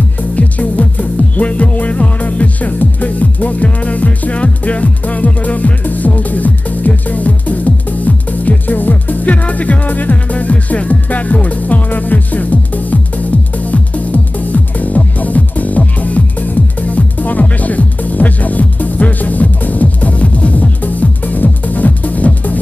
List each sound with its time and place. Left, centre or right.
0.4 s music: left